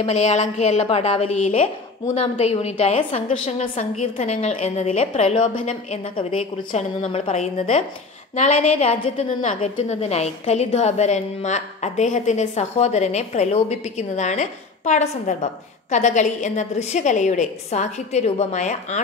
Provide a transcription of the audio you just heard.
മലയാളം കേരള പാഠാവലിയിലെ മൂന്നാമത്തെ യൂണിറ്റായ സംഘർഷങ്ങൾ സങ്കീർത്തനങ്ങൾ എന്നതിലെ പ്രലോഭനം എന്ന കവിതയെക്കുറിച്ചാണ് ഇന്ന് നമ്മൾ പറയുന്നത്. നളനെ രാജ്യത്ത് നിന്ന് അകറ്റുന്നതിനായി കലിദ്വാപരന്മാർ അദ്ദേഹത്തിന്റെ സഹോദരനെ പ്രലോഭിപ്പിക്കുന്നതാണ് പാഠസന്ദർഭം. കഥകളി എന്ന ദൃശ്യകലയുടെ സാഹിത്യരൂപമായ